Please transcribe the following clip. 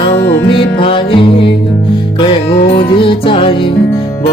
ามีไผ แกล้งโง่ยื้อใจ บ